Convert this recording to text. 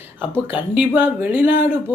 அப்போ கண்டிப்பாக வெளிநாடு.